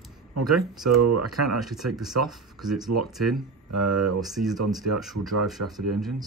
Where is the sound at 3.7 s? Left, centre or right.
Right.